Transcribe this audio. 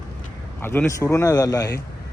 अजूनही सुरू नाही झालं आहे.